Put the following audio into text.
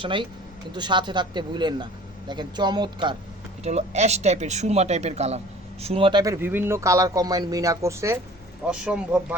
নাই, কিন্তু সাথে থাকতে ভুলেন না। দেখেন চমৎকার, এটা হলো অ্যাশ টাইপের, সুরমা টাইপের কালার, সুরমা টাইপের বিভিন্ন কালার কম্বাইন মিনা করছে, অসম্ভব।